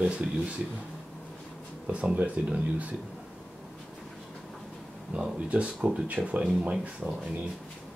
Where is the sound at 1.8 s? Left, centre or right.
Right.